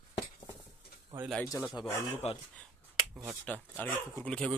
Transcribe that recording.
ঘরে লাইট জ্বালাতে হবে, অন্ধকার ঘরটা। আর এই কুকুরগুলো খেয়ে।